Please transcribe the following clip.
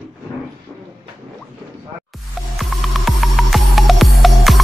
(no speech)